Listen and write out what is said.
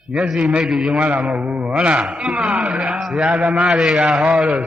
မျက်စိမိတ်ပြီးယုံရတာမဟုတ်ဘူးဟုတ်လား။ မှန်ပါဗျာ။ ဆရာသမားတွေကဟောလို့။